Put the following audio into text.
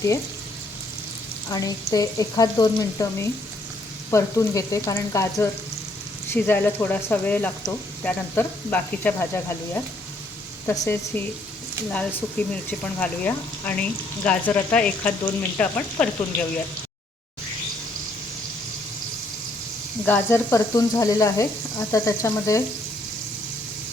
आणि ते एखाद 2 मिनटं मी परतून घेते, कारण गाजर शिजायला थोडासा वेळ लागतो. त्यानंतर बाकीच्या भाज्या घालूया. तसेच ही लाल सुकी मिरची पण घालूया आणि गाजर आता एखाद 2 मिनटं आपण परतून घेऊयात. गाजर परतून झालेलं आहे. आता त्याच्यामध्ये